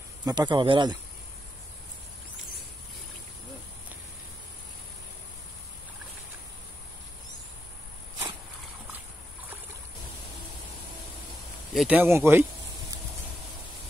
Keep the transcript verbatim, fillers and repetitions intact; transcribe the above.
Mas pra cá, pra beirada. E aí, tem alguma coisa aí?